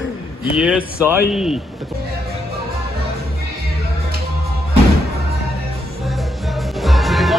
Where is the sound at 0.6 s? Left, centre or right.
Centre.